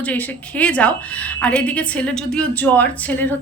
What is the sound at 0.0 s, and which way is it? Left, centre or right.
A woman's voice, centre.